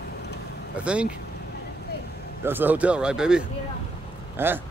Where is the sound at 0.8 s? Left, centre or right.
Centre.